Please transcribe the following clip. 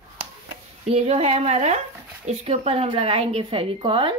ये जो है हमारा, इसके ऊपर हम लगाएंगे फेविकॉल।